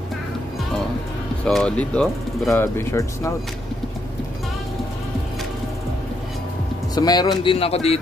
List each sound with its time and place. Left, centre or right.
1.4 s speech: centre
7.0 s speech: centre